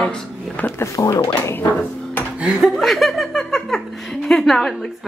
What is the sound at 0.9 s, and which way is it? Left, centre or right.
Speech, left.